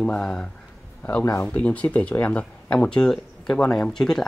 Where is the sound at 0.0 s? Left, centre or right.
Centre.